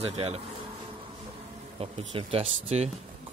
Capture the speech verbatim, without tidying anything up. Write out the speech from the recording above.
Gəlib. Bax bu cür dəsti.